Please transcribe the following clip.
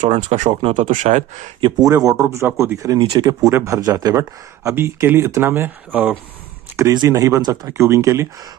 Restaurants का शौक नहीं होता तो शायद ये पूरे वार्डरोब्स जो आपको दिख रहे हैं नीचे के पूरे भर जाते हैं। बट अभी के लिए इतना मैं क्रेजी नहीं बन सकता क्यूबिंग के लिए।